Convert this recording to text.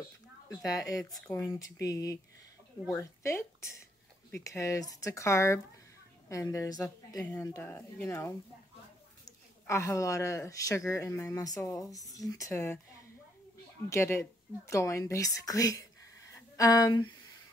That it's going to be worth it because it's a carb and you know, I'll have a lot of sugar in my muscles to get it going, basically.